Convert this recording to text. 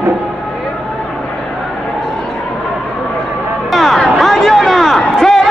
Mañana.